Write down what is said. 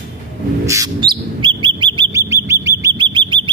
(no speech)